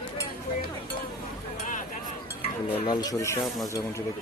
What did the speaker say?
এগুলো লাল সরিষা, আপনার যেমনটি।